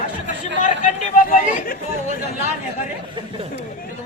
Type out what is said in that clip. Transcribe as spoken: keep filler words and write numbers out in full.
अशी कशी मारकंडी बाबा ही? तो वजन लहान आहे का रे?